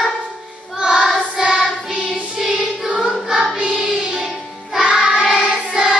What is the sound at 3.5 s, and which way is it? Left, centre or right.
Choir, centre.